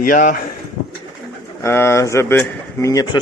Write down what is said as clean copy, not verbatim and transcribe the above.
Ja, żeby mi nie